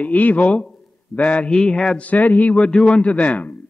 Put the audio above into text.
Evil that he had said he would do unto them.